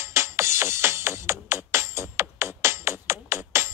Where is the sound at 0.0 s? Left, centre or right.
Right.